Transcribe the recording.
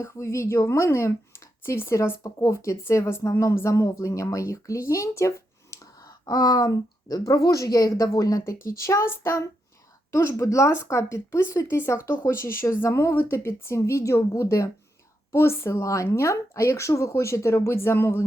Відео. В мене ці всі розпаковки — це в основному замовлення моїх клієнтів. Проводжу я їх довольно таки часто. Тож, будь ласка, підписуйтеся, хто хоче щось замовити, під цим відео буде посилання. А якщо ви хочете робити замовлення,